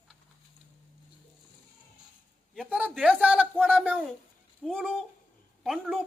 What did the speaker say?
ఇతర దేశాలకు కూడా మేము పూలు పండ్లు.